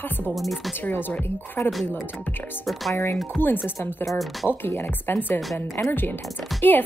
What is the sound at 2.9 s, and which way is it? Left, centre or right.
Speech, left.